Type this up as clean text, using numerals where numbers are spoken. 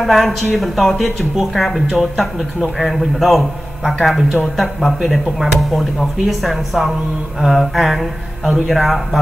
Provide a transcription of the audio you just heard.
បានជាបន្តទៀតចំពោះការបញ្ចូលទឹកនៅក្នុងអាងវិញម្ដង។ បាទ ការបញ្ចូលទឹក បាទ ពេលដែលពុកម៉ែបងប្អូនទាំងអស់គ្នាសាងសង់អាងរួចរាល់។